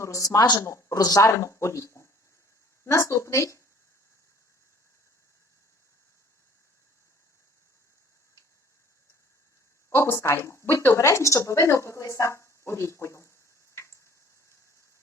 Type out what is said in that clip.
Розсмажену, розжарену олійку. Наступний. Опускаємо. Будьте обережні, щоб ви не опеклися олійкою.